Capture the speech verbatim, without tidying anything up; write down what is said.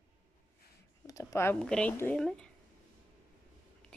To poupgradeujeme.